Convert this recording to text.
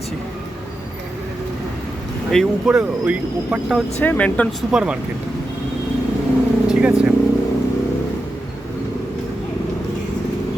এই উপরে ওই ওপারটা হচ্ছে ম্যান্টন সুপার মার্কেট, ঠিক আছে।